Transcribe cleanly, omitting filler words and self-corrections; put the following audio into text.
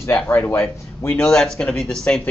That right away. We know that's going to be the same thing.